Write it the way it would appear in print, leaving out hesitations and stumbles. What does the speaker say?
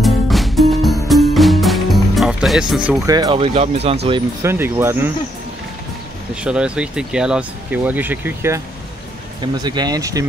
Auf der Essenssuche, aber ich glaube, wir sind soeben fündig geworden. Das schaut alles richtig geil aus. Georgische Küche. Können wir sich gleich einstimmen.